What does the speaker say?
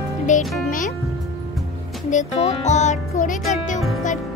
Day 2 में देखो, और थोड़े करते।